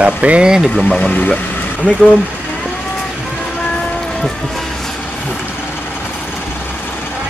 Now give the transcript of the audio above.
Apa ini belum bangun juga. Assalamualaikum.